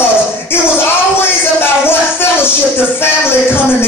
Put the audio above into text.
It was always about what fellowship the family coming.